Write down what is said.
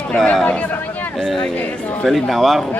Félix Navarro.